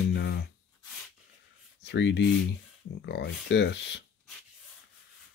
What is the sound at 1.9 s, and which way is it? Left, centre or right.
Speech, left.